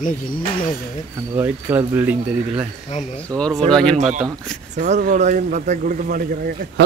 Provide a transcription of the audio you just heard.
அந்த white colour building தெரியுதுல்ல? ஆமாம். சோறு போடுவாங்கன்னு பார்த்தோம். சோறு போடுவாங்கன்னு பார்த்தா கொடுக்க மாட்டேங்கிறாங்க.